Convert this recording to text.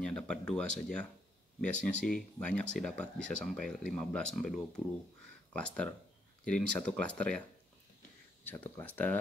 Hanya dapat dua saja. Biasanya sih banyak sih dapat, bisa sampai 15 sampai 20 klaster. Jadi ini satu klaster ya. Satu klaster.